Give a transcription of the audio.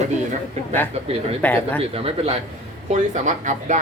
ดีนะ เป็น8 speed อันนี้เป็น 7 speed แต่ไม่เป็นไร พวกนี้สามารถอัพได้